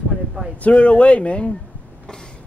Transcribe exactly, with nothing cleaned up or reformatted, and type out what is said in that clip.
When it bites. Throw it away, man.